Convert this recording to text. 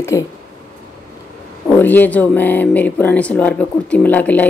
के। और ये जो मैं मेरी पुरानी सलवार पे कुर्ती मिला के लाई।